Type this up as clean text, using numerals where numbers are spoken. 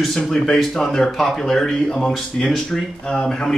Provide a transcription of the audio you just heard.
Simply based on their popularity amongst the industry, how many